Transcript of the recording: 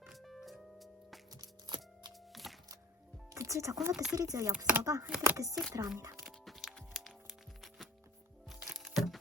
제7차 콘서트 시리즈 엽서가 한 세트씩 들어갑니다.